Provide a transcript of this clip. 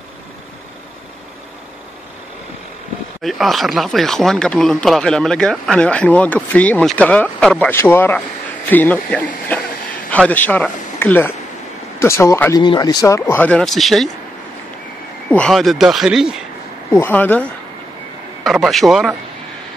آخر لحظة يا إخوان قبل الانطلاق إلى ملقا، أنا الحين واقف في ملتقى أربع شوارع في يعني هذا الشارع كله تسوق على اليمين وعلى اليسار، وهذا نفس الشيء، وهذا الداخلي، وهذا أربع شوارع.